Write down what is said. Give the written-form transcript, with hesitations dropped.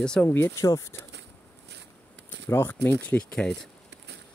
Wir sagen, Wirtschaft braucht Menschlichkeit.